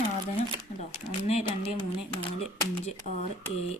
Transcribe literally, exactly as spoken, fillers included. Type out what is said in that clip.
സാധനം കേട്ടോ. ഒന്ന്, രണ്ട്, മൂന്ന്, നാല്, അഞ്ച്, ആറ്, ഏഴ്.